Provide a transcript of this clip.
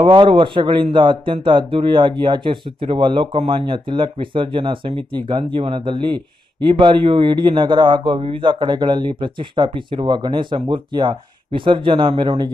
ಹಲವಾರು ವರ್ಷಗಳಿಂದ ಅತ್ಯಂತ ಅದ್ದೂರಿಯಾಗಿ ಆಚರಿಸುತ್ತಿರುವ ಲೋಕಮಾನ್ಯ ತಿಲಕ್ ವಿಸರ್ಜನಾ ಸಮಿತಿ ಗಾಂಧಿವನದಲ್ಲಿ ಈ ಬಾರಿಯೂ ಇಡೀ ನಗರ ಹಾಗೂ ವಿವಿಧ ಕಡೆಗಳಲ್ಲಿ ಪ್ರತಿಷ್ಠಾಪಿಸಿರುವ ಗಣೇಶ ಮೂರ್ತಿಯ ವಿಸರ್ಜನಾ ಮೆರವಣಿಗೆ.